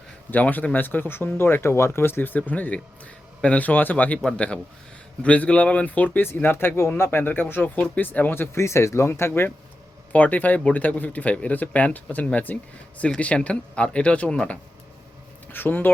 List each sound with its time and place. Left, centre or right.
0.3 s speech: left
4.2 s a man's voice: centre
6.2 s speech: left
10.1 s speech: left
15.5 s speech: left